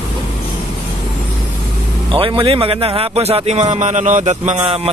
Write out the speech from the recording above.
Okay, muli, magandang hapon sa ating mga manonood at mga